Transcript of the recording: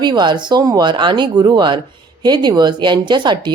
रविवार, सोमवार आणि गुरुवार हे दिवस यांच्यासाठी.